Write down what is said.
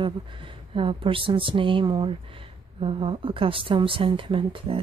a person's name or a custom sentiment that